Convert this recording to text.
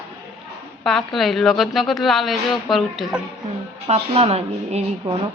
পাতলা লগত নগদ লাল হয়ে যাবে, পর উঠে যাবে। পাতলা না, এরই গরম।